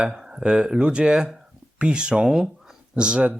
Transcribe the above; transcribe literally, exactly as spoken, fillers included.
Ludzie piszą, że